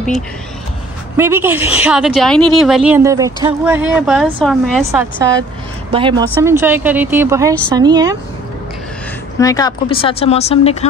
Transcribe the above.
मैं भी कहने की आदत जा ही नहीं रही। वली अंदर बैठा हुआ है बस, और मैं साथ साथ बाहर मौसम एंजॉय कर रही थी। बाहर सनी है, मैंने कहा आपको भी साथ साथ मौसम दिखा।